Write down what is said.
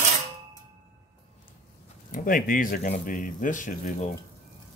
I think these are going to be, this should be a little.